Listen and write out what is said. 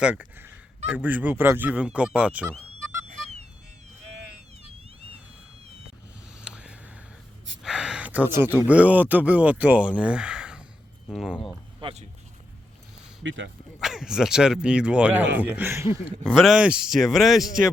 Tak, jakbyś był prawdziwym kopaczem. To, co tu było, to było to, nie? No. Marcin. Bite. Zaczerpnij dłonią. Wreszcie, wreszcie.